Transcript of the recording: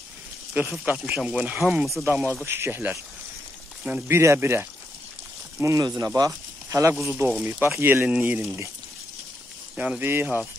Qırxıb qatmışam qoyunu. Hamısı damazlıq şişəklər. Yəni birə-birə. Bunun özünə bax. Hələ quzu doğmayıb. Bax, yelinləyir indi. Yəni deyir, ha.